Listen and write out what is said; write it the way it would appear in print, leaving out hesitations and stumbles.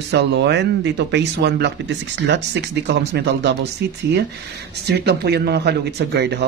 Salon. Dito Phase 1, Block 56, Lot 6, Deca Homes Mintal, Davao City. Street lang po yan mga kalugit sa guardhouse.